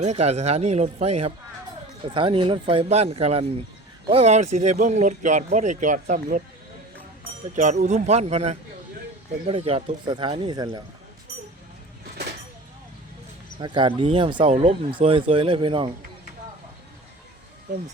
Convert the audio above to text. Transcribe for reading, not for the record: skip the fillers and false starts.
รยากาศสถานีรถไฟครับ สถานีรถไฟบ้านกะลันโอ้ยว่าสิได้เบิ่งรถจอดบ่ได้จอดซ้ำรถ ไปจอดอุทุมพรพะนะ เพิ่นบ่ได้จอดทุกสถานีซั่นแหล้ว อากาศดียามเช้าลมสวยๆเลยพี่น้อง ลม